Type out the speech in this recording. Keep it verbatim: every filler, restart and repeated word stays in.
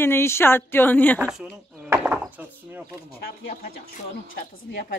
Yine inşaat diyorsun ya. Şunun e, çatısını yapalım abi. Çatı yapacak. Şunun çatısını yapacak.